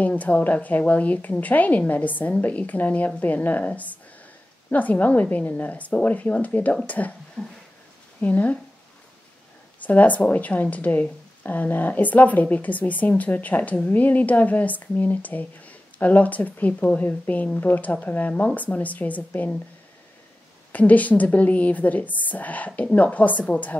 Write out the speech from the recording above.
Being told, okay, well, you can train in medicine, but you can only ever be a nurse. Nothing wrong with being a nurse, but what if you want to be a doctor? You know? So that's what we're trying to do. And it's lovely because we seem to attract a really diverse community. A lot of people who've been brought up around monks' monasteries have been conditioned to believe that it's not possible to have